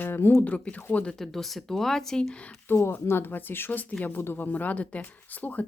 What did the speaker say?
Мудро підходити до ситуацій, то на 26 я буду вам радити слухати.